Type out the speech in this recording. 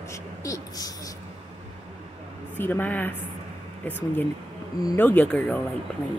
Itch. See the eyes? That's when you know your girl ain't playing.